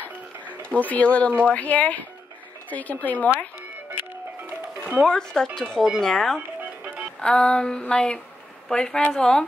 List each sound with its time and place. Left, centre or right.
0.0 s music: left
0.7 s speech: left
5.0 s speech: centre